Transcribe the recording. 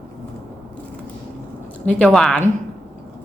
นี่จะหวาน